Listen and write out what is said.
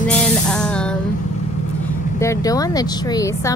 And then they're doing the tree. So